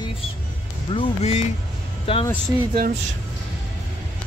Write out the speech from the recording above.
Blue Bee, Tanacetems.